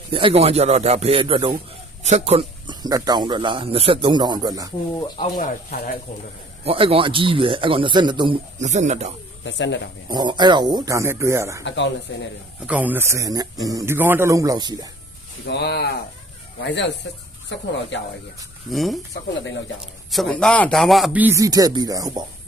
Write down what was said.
ဒီအဲ့ကောင်ကကြတော့ဒါဖေအတွက်တော့19တောင်အတွက်လား23တောင်အတွက်လား။ ဟိုအောက်ကခြာတိုင်းအခွန်တော့။ ဟောအဲ့ကောင်အကြီးပဲအဲ့ကောင်23 22တောင်။ 22တောင်ဗျာ။ ဟောအဲ့ဒါကိုဒါနဲ့တွဲရတာ။ အကောင်20နဲ့ဗျာ။ အကောင်20နဲ့ဒီကောင်ကတစ်လုံးဘယ်လောက်ရှိလဲ။ ဒီကောင်ကဝိုင်းဆက်19လောက်ကြာသွားပြီဗျာ။ ဟမ်။ 19သိန်းလောက်ကြာသွားပြီ။ စကုဒါဒါမှအပီးစီးထည့်ပြီးတာဟုတ်ပါ။